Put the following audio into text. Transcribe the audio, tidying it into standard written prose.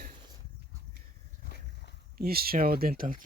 І ще один там.